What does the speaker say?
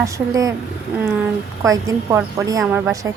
আসলে কয়েকদিন পর পরই আমার বাসায়।